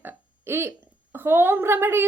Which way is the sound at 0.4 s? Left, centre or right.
Right.